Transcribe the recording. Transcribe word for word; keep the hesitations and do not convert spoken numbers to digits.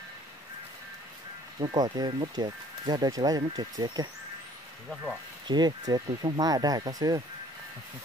Chúng có thì mất tiền giờ đây chỉ là mất tiền chết cái. Chỉ chết từ trong má ở đây có sư.